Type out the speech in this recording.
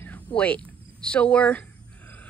Wait, so we're